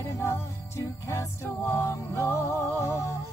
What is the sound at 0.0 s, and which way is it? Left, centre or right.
Music, left.